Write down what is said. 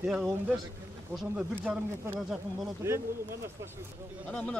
Тиягы 15, ошондо 1,5 гектарга жакын болот экен. Анан мына.